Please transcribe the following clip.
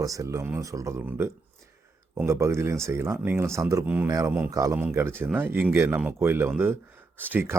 செல்லும்னு சொல்கிறது உண்டு. உங்கள் பகுதியிலையும் செய்யலாம். நீங்களும் சந்தர்ப்பமும் நேரமும் காலமும் கிடச்சுன்னா இங்கே நம்ம கோயிலில் வந்து ஸ்ரீ.